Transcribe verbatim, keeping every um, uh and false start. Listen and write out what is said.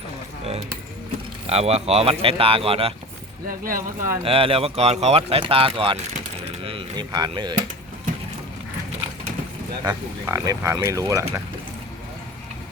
เออ เอาว่าขอวัดสายตาก่อนนะ เลือกเลือกมาก่อน เออเรียกมาก่อนขอวัดสายตาก่อนอืมนี่ผ่านไหมเอ่ย ฮะผ่านไม่ผ่านไม่รู้ละนะ